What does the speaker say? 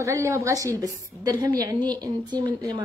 غير اللي ما بغاش يلبس الدرهم، يعني انت من الإمارات.